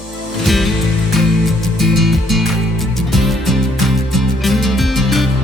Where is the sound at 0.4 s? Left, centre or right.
Centre.